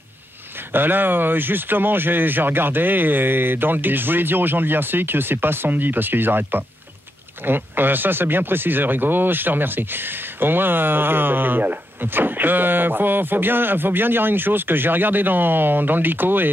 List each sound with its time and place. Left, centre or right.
0.7 s speech: right